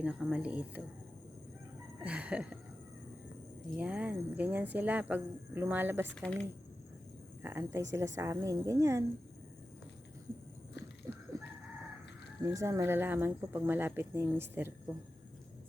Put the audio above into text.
Pinakamaliit oh. Ayan, ganyan sila pag lumalabas kami. Aantay sila sa amin, ganyan. Minsan malalaman ko pag malapit na yung mister ko.